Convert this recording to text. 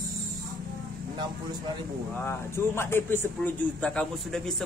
69.000. Wah, cuma DP 10 juta kamu sudah bisa.